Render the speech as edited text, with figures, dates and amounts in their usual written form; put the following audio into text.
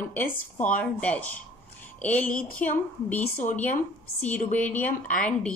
Is for dash. A lithium, B sodium, C rubidium and D.